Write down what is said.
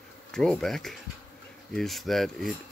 Drawback is that it